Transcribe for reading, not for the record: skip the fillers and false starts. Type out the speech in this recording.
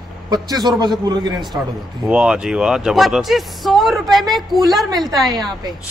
2500 रुपए से कूलर की रेंज स्टार्ट हो जाती है। वाह जी वाह, जबरदस्त। 2500 रुपए में कूलर मिलता है यहाँ पे।